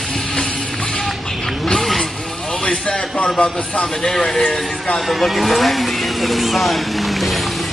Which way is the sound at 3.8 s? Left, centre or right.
Centre.